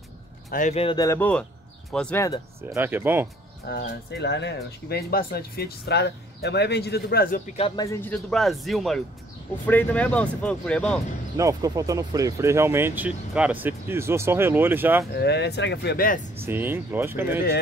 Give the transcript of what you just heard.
A revenda dela é boa? Pós-venda? Será que é bom? Ah, sei lá, né? Acho que vende bastante. Fiat Strada é a mais vendida do Brasil, a picape mais vendida do Brasil, Mario. O freio também é bom, você falou que o freio é bom? Não, ficou faltando o freio. O freio realmente, cara, você pisou só relou, ele já... É, será que é freio ABS? Sim, logicamente. Freio